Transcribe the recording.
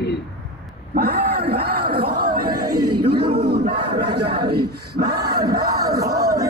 مرگ بر خامنه‌ای، درود بر رجوی. مرگ بر.